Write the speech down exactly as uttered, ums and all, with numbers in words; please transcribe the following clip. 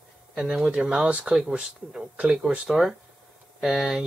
And then with your mouse, click res- click restore, and